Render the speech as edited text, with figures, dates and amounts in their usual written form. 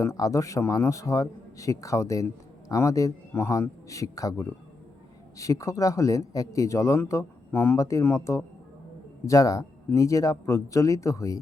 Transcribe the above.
আদর্শ মানুষ হওয়ার শিক্ষাও দেন আমাদের মহান শিক্ষাগুরু। শিক্ষকরা হলেন একটি জ্বলন্ত মোমবাতির মতো, যারা নিজেরা প্রজ্বলিত হয়ে।